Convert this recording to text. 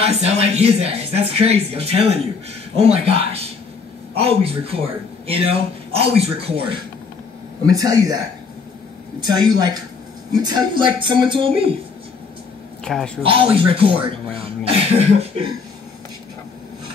I sound like his ass. That's crazy. I'm telling you. Oh my gosh. Always record, you know? Always record. I'm gonna tell you that. I'm gonna tell you like someone told me. Cash Always record. Around me.